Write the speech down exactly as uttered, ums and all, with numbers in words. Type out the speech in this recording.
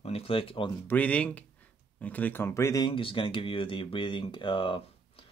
When you click on breathing, when you click on breathing, it's gonna give you the breathing uh,